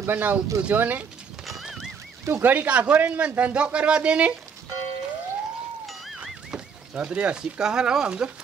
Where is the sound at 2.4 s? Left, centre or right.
Right.